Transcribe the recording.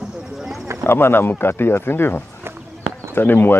Ama namkatia, si ndio? Acha.